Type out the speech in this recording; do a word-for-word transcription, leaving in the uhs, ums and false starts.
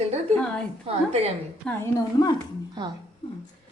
ಹಾಂ, ಆಯ್ತು. ಹಾಂ, ತೆಗ್ಯಾಮಿ. ಹಾಂ, ಇನ್ನೊಂದು ಮಾಡ್ತೀನಿ. ಹಾಂ.